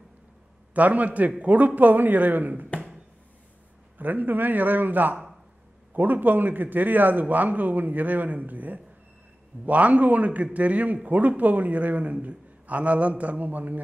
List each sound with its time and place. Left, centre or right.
0.7 s a man's voice: right
4.0 s a man's voice: right